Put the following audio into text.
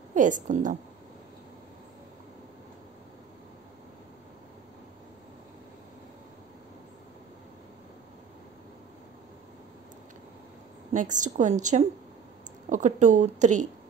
వేసుకుందాం. నెక్స్ట్ కొంచెం ఒక 2-3.